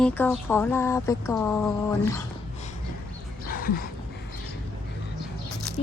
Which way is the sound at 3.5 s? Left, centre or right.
Left.